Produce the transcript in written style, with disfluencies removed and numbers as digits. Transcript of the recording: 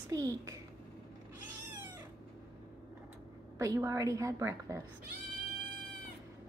Speak. But you already had breakfast.